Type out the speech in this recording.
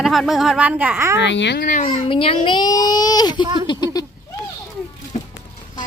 ฮอดมือฮอดวันกะอ้าว หายังนะมันยังนี่